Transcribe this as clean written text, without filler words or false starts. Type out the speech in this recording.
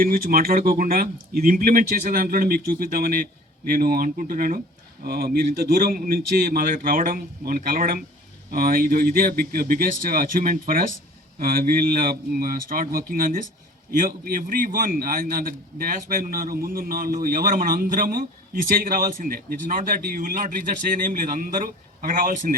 దీని గురించి మాట్లాడుకోకుండా ఇది ఇంప్లిమెంట్ చేసే దాంట్లోనే మీకు చూపిద్దామని నేను అనుకుంటున్నాను. మీరు ఇంత దూరం నుంచి మా దగ్గర రావడం, మమ్మల్ని కలవడం, ఇదే biggest achievement for us. We'll start working on this. Everyone dais పైన ఉన్నారు, ముందున్న వాళ్ళు ఎవరు, మన అందరము ఈ స్టేజ్కి రావాల్సిందే. It's not that you will not reach that stage, ఏం లేదు, అందరూ అక్కడ రావాల్సిందే.